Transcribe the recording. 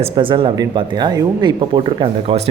Special அப்படின்னு பார்த்தீங்கன்னா, இவங்க இப்போ போட்டிருக்க அந்த காஸ்டியூம்.